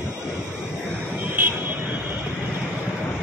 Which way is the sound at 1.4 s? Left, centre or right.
Right.